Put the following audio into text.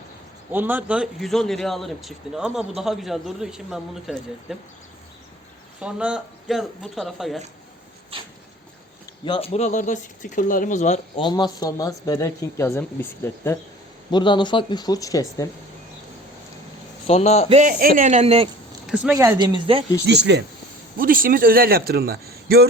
Onlar da 110 liraya alırım çiftini ama bu daha güzel durduğu için ben bunu tercih ettim. Sonra gel bu tarafa gel. Ya buralarda stickerlarımız var. Olmazsa olmaz Bedel King yazım bisiklette. Buradan ufak bir furç kestim. Sonra Ve en önemli kısma geldiğimizde Dişli. dişli. Bu dişlimiz özel yaptırılma.